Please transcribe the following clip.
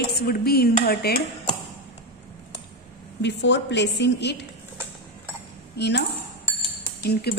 Would be inverted before placing it in a incubator.